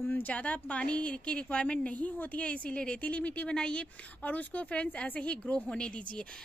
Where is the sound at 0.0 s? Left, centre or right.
Left.